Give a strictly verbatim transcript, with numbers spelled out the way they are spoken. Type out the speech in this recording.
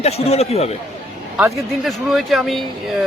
এটা শুরু হলো কিভাবে? আজকের দিনটা শুরু হয়েছে, আমি।